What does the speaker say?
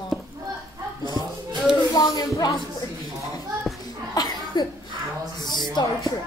Live long and prosper. Star Trek.